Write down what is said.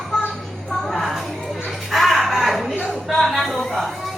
ไปตรงนี้ก็ถูกต้องนั่งลงก่อน